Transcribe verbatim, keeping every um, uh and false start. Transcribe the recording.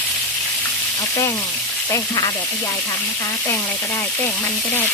เอาแป้งแป้งทาแบบที่ยายทำนะคะ แป้งอะไรก็ได้ แป้งมันก็ได้